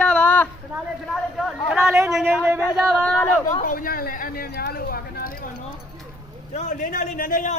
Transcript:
ပါ ခဏလေးခဏလေးပြော ခဏလေးငြိမ်ငြိမ်နေပေးကြပါလို့ ခုန်ကြရင်လည်းအန္တရာယ်များလို့ပါခဏလေးပါနော် ကျွန်တော်လင်းလေးနည်းနည်းရ။